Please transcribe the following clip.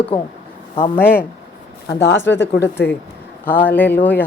கொடுக்கும். ஆமென். அந்த ஆசீர்வாதத்தை கொடுத்து, ஹல்லேலூயா.